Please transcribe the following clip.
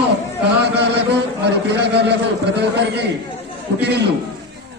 కళాకారులకు మరియు క్రీడాకారులకు ప్రతి ఒక్కరికి పుట్టినిల్లు.